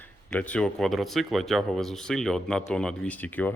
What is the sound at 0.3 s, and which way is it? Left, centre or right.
Speech, centre.